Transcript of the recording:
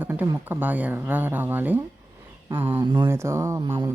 ఎందుకంటే ముక్క బాగా ఎర్రగా రావాలి. నూనెతో మామూలు.